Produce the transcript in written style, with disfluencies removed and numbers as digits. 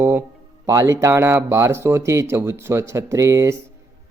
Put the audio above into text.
Palitana 1200થી 1436.